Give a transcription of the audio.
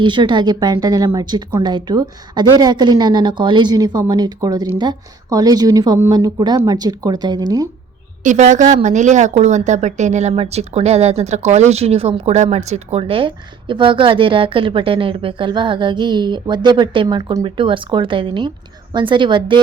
T shirt ಹಾಗೆ ಪ್ಯಾಂಟನ್ನೆಲ್ಲ ಮಡಚಿಟ್ಕೊಂಡಾಯಿತು. ಅದೇ ರ್ಯಾಕಲ್ಲಿ ನಾನು ನನ್ನ ಕಾಲೇಜ್ ಯೂನಿಫಾರ್ಮನ್ನು ಇಟ್ಕೊಳ್ಳೋದ್ರಿಂದ ಕಾಲೇಜ್ ಯೂನಿಫಾರ್ಮನ್ನು ಕೂಡ ಮಡಚಿಟ್ಕೊಳ್ತಾ ಇದ್ದೀನಿ. ಇವಾಗ ಮನೇಲಿ ಹಾಕೊಳ್ಳುವಂಥ ಬಟ್ಟೆಯನ್ನೆಲ್ಲ ಮಡಚಿಟ್ಕೊಂಡೆ. ಅದಾದ ನಂತರ ಕಾಲೇಜ್ ಯೂನಿಫಾರ್ಮ್ ಕೂಡ ಮಡಚಿಟ್ಕೊಂಡೆ. ಇವಾಗ ಅದೇ ರ್ಯಾಕಲ್ಲಿ ಬಟ್ಟೆನ ಇಡಬೇಕಲ್ವ, ಹಾಗಾಗಿ ಒದ್ದೆ ಬಟ್ಟೆ ಮಾಡ್ಕೊಂಡ್ಬಿಟ್ಟು ಒರೆಸ್ಕೊಳ್ತಾ ಇದ್ದೀನಿ. ಒಂದ್ಸರಿ ಒದ್ದೆ.